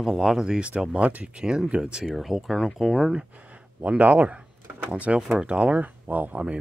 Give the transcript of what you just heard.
A lot of these Del Monte canned goods here. Whole kernel corn, $1. On sale for $1. Well, I mean,